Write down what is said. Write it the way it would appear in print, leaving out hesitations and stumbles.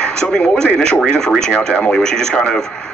So, I mean, what was the initial reason for reaching out to Emily? Was she just kind of